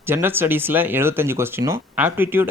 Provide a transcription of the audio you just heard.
General ஸ்டடீஸில் 75 கொஸ்டினும், aptitude.